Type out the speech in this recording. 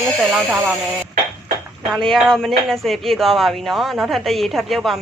20လောက်ထားပါမယ်။ဒါလေးကတော့မိနစ်20ပြည့်သွားပါပြီနော်။နောက်ထပ်တရေထပ်ပြုတ်ပါ။